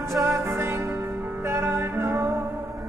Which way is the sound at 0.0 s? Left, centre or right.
Right.